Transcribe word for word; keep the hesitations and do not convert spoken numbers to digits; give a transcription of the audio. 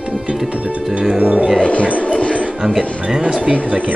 Do, do, do, do, do, do, do. Yeah, you can't. I'm getting my ass beat because I can't.